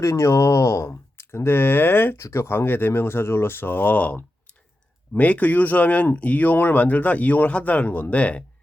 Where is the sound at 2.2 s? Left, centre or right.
Left.